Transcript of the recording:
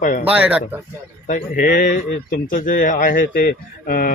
बाहेर टाकतात. तर हे तुमचं जे आहे ते.